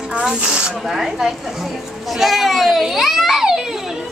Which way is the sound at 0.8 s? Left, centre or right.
Centre.